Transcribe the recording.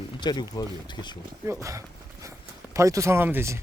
일자리 구하기 어떻게 쉬워? 바이토상 하면 되지.